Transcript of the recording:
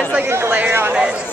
There's like a glare on it.